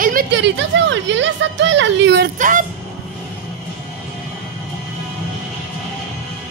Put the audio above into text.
El meteorito se volvió en la Estatua de la Libertad.